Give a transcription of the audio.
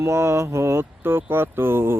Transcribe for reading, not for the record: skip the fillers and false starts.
মহত্ব কত।